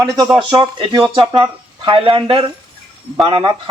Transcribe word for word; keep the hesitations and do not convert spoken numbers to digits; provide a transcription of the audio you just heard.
সম্মানিত দর্শক, এটি হচ্ছে আপনার থাইল্যান্ডের বানানা।